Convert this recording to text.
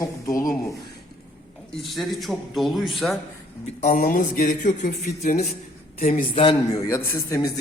Çok dolu mu? İçleri çok doluysa anlamanız gerekiyor ki filtreniz temizlenmiyor ya da siz temizlik.